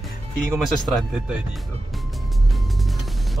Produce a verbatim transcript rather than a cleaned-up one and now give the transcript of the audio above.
Feeling ko masa-stranded tayo dito.